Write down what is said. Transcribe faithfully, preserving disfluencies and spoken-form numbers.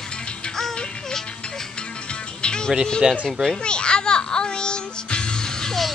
Ready for dancing, Bree? My other orange.